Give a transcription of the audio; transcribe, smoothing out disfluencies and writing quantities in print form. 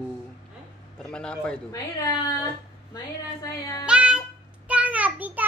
Permen apa itu? Maira, Maira sayang.